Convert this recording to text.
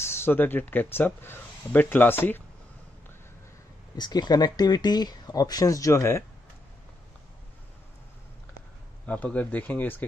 So that it gets up bit classy. इसके connectivity options जो है, आप अगर देखेंगे इसके।